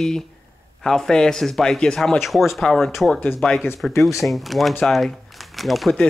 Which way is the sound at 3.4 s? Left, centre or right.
Centre.